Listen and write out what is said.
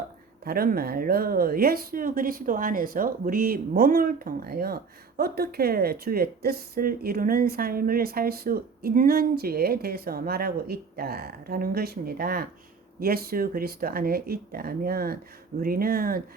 다른 말로 예수 그리스도 안에서 우리 몸을 통하여 어떻게 주의 뜻을 이루는 삶을 살 수 있는지에 대해서 말하고 있다라는 것입니다. 예수 그리스도 안에 있다면 우리는